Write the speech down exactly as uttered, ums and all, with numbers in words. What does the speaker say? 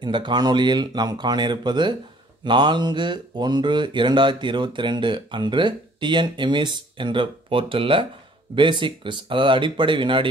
இந்த காணொளியில் நாம் காண இருப்பது நான்கு ஒன்று இரண்டாயிரத்தி இருபத்தி ரெண்டு அன்று டிஎன்எம்இஸ் என்ற போர்ட்டலில் பேசிக் குவிஸ், அதாவது அடிப்படை வினாடி.